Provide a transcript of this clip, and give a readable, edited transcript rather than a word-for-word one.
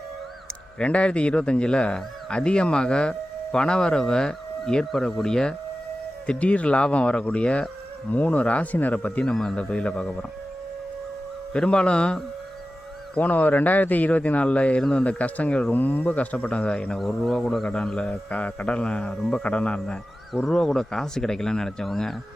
2025இல் அதிகமாக பணவரவை ஏற்படக்கூடிய, திடீர் லாபம் வரக்கூடிய 3 ராசினரை பற்றி நம்ம அந்த பதிவில் பார்க்க போகிறோம். பெரும்பாலும் போன 2024இல் இருந்து வந்த கஷ்டங்கள் ரொம்ப கஷ்டப்பட்டேன் சார். எனக்கு ஒரு ரூபா கூட கடன் இல்லை, கடன் ரொம்ப கடனாக இருந்தேன், ஒரு ரூபா கூட காசு கிடைக்கலன்னு நினச்சவங்க.